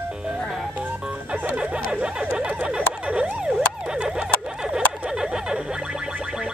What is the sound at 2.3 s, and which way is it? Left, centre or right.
Emergency vehicle, centre.